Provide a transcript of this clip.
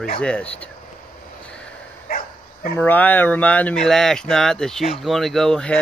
Resist. Mariah reminded me last night that she's going to go ahead.